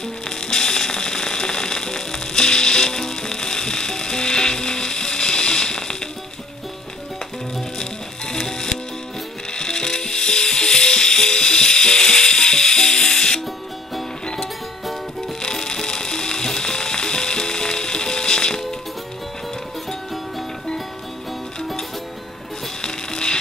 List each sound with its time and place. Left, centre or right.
0.4 s music: left
9.5 s music: left
22.8 s music: left